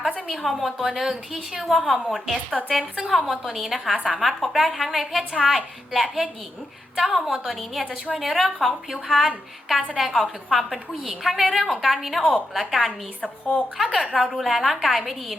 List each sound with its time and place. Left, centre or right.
0.3 s a woman's voice: centre
13.4 s a woman's voice: left
13.8 s a woman's voice: centre